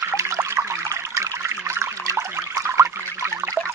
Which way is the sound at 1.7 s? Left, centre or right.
Right.